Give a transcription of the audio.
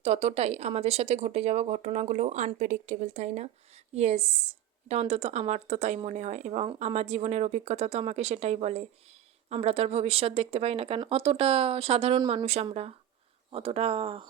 ততটাই আমাদের সাথে ঘটে যাওয়া ঘটনাগুলো আনপ্রেডিক্টেবল, তাই না? ইয়েস, এটা অন্তত আমার তো তাই মনে হয় এবং আমার জীবনের অভিজ্ঞতা তো আমাকে সেটাই বলে। আমরা তো আর ভবিষ্যৎ দেখতে পাই না, কারণ অতটা সাধারণ মানুষ আমরা, অতটা।